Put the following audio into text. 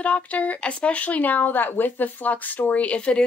Doctor, especially now that with the Flux story, if it is